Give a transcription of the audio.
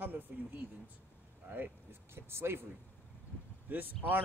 Coming for you heathens. All right, it's slavery. This honor.